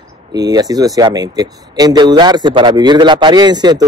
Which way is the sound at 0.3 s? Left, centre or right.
Centre.